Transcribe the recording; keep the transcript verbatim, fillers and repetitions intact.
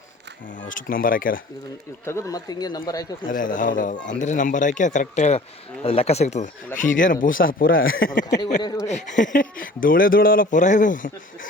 ಅಷ್ಟಕ್ಕೆ ನಂಬರ್ ಹಾಕ್ಯಾರ. ಇದು ಇದು ತೆಗೆದು ಮತ್ತೆ ಹಿಂಗೆ ನಂಬರ್ ಹಾಕಿ. ಅದೇ ಅದೇ, ಹೌದು ಹೌದು. ಅಂದರೆ ನಂಬರ್ ಹಾಕಿ ಕರೆಕ್ಟ್ ಅದು ಲೆಕ್ಕ ಸಿಗ್ತದೆ. ಇದೇನು ಬೂಸ ಪೂರ ಗಾಡಿ ಹೊಡೆಯೋರು. ಧೂಳೆ ಧೂಳಲ್ಲ ಪೂರ ಇದು.